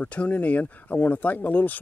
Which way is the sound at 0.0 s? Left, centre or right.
Left.